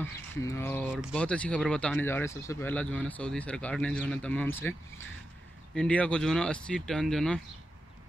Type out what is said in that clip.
और बहुत अच्छी खबर बताने जा रहे हैं। सबसे पहला जो है ना, सऊदी सरकार ने जो है ना दमाम से इंडिया को जो है ना 80 टन जो है ना।